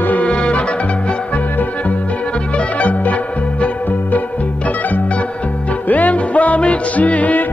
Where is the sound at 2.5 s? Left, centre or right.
Left.